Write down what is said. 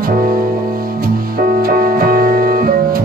(no speech)